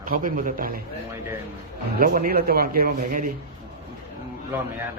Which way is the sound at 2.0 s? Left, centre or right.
Right.